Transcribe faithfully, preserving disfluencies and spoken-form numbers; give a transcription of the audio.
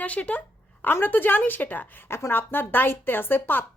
সেটা? আমরা তো জানি সেটা। এখন আপনার দায়িত্বে আছে পাত।